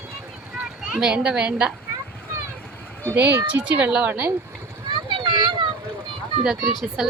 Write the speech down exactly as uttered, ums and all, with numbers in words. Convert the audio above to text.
വേണ്ട വേണ്ട, ഇതേ ഇച്ചിച്ചി വെള്ളമാണ്. ഇതാ കൃഷി സ്ഥലം.